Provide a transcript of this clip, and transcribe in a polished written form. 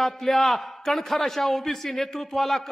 कणखर अशा ओबीसी नेतृत्वाला.